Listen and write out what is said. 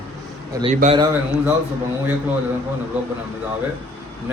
એટલે એ બહાર આવે ને હું જાઉં છું, પણ હું એકલો એટલે તમને ખબર ને બ્લોગ બનાવવા મજા આવે.